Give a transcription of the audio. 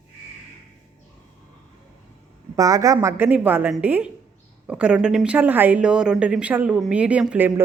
బాగా మగ్గనివ్వాలండి. ఒక 2 నిమిషాలు హైలో, 2 నిమిషాలు మీడియం ఫ్లేమ్లో.